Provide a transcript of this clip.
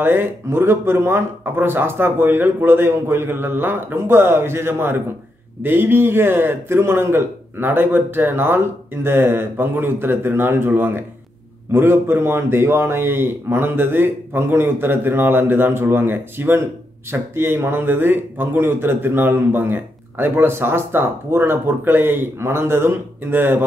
முருகப்பெருமான் அப்புறம் சாஸ்தா கோயில்கள், குலதெய்வம் கோயில்கள் எல்லாம் ரொம்ப விசேஷமாக இருக்கும். தெய்வீக திருமணங்கள் நடைபெற்ற நாள் இந்த பங்குனி உத்திர திருநாள்னு சொல்லுவாங்க. முருகப்பெருமான் தெய்வானையை மணந்தது பங்குனி உத்திர திருநாள் அன்று தான் சொல்லுவாங்க. சிவன் சக்தியை மணந்தது பங்குனி உத்திர திருநாள்ம்பாங்க. அதே போல் சாஸ்தா பூரண பொற்கலையை மணந்ததும் இந்த